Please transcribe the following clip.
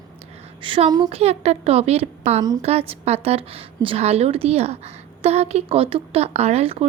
সম্মুখে একটা টবের পাম গাছ পাতার ঝালর দিয়া তাহাকে কতকটা আড়াল।